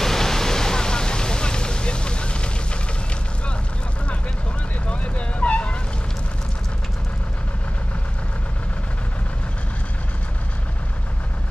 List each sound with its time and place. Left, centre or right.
0.0 s vehicle: centre; by 2.8 s left
4.8 s vehicle: left